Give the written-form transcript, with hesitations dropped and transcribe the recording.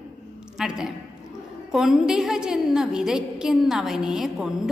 അടുത്ത, കൊണ്ടിഹ ചെന്ന് വിതയ്ക്കുന്നവനെ.